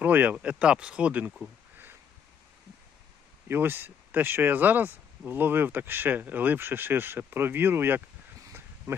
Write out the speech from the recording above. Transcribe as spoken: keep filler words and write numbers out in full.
Прояв, етап, сходинку. І ось те, що я зараз вловив так ще глибше, ширше, про віру як.